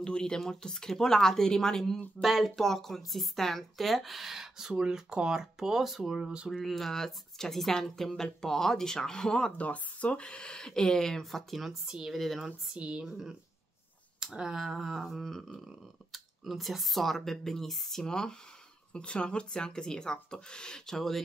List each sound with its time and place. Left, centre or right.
0.0 s speech: centre
4.7 s speech: right; by 6.1 s centre
6.3 s speech: right
6.6 s speech: centre
9.6 s speech: left; by 11.4 s centre
11.5 s speech: centre
12.7 s speech: right
13.0 s speech: centre
15.0 s speech: centre